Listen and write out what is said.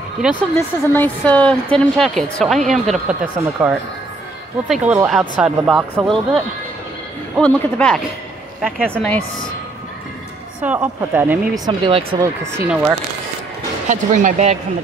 You know something? This is a nice denim jacket, so I am going to put this in the cart. We'll think a little outside of the box a little bit. Oh, and look at the back. Back has a nice... So I'll put that in. Maybe somebody likes a little casino work. Had to bring my bag from the